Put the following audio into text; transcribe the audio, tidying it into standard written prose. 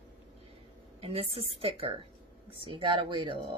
And this is thicker, so you gotta wait a little.